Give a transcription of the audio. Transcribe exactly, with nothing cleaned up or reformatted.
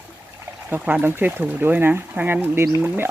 ก็ควานต้องช่วยถูด้วยนะ ถ้างั้นดินมันไม่